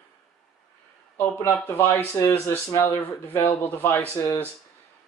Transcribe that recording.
Open up devices. There's some other available devices.